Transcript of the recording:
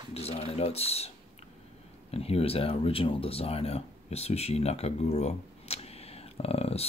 Designer notes. And here is our original designer, Yasushi Nakaguro.